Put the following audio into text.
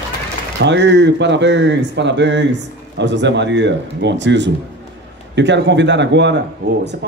Aí, parabéns, parabéns ao José Maria Gontijo. Eu quero convidar agora...